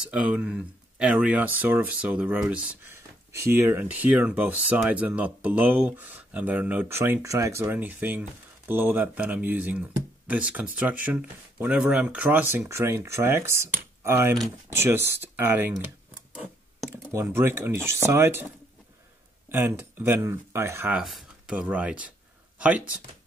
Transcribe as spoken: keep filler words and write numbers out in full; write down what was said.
Own area, sort of, so the road is here and here on both sides and not below, and there are no train tracks or anything below that. Then I'm using this construction. Whenever I'm crossing train tracks, I'm just adding one brick on each side, and then I have the right height.